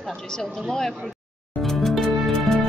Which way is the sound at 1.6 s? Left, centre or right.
Centre.